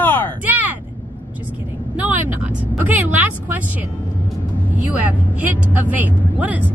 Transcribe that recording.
Are. Dead. Just kidding. No, I'm not. Okay, last question. You have hit a vape. What is